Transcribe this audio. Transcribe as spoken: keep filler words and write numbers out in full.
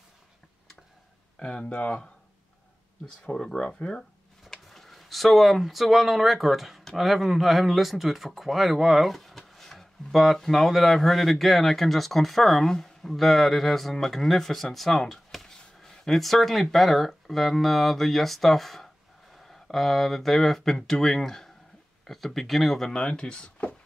And uh, this photograph here. So um, it's a well-known record. I haven't I haven't listened to it for quite a while, but now that I've heard it again, I can just confirm that it has a magnificent sound. And it's certainly better than uh, the Yes stuff uh, that they have been doing at the beginning of the nineties.